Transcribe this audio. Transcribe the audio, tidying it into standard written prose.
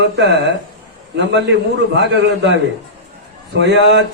ಅಂತ ನಮ್ಮಲ್ಲಿ ಮೂರು ಭಾಗಗಳಿದ್ದಾವೆ. ಸ್ವಯ.